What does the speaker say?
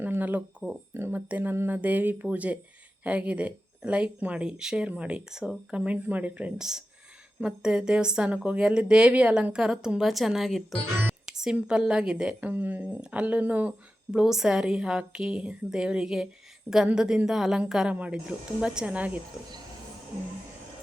ನನ್ನ ಲುಕ್ಕು ಮತ್ತು ನನ್ನ ದೇವಿ ಪೂಜೆ ಹೇಗಿದೆ ಲೈಕ್ ಮಾಡಿ, ಶೇರ್ ಮಾಡಿ, ಸೊ ಕಮೆಂಟ್ ಮಾಡಿ ಫ್ರೆಂಡ್ಸ್. ಮತ್ತು ದೇವಸ್ಥಾನಕ್ಕೆ ಹೋಗಿ ಅಲ್ಲಿ ದೇವಿ ಅಲಂಕಾರ ತುಂಬ ಚೆನ್ನಾಗಿತ್ತು, ಸಿಂಪಲ್ಲಾಗಿದೆ. ಅಲ್ಲೂ ಬ್ಲೂ ಸ್ಯಾರಿ ಹಾಕಿ ದೇವರಿಗೆ ಗಂಧದಿಂದ ಅಲಂಕಾರ ಮಾಡಿದರು, ತುಂಬ ಚೆನ್ನಾಗಿತ್ತು.